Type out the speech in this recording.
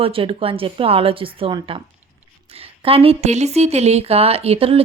చెడుకో అని చెప్పి ఆలోచిస్తూ ఉంటాం. కానీ తెలిసి తెలియక ఇతరులు.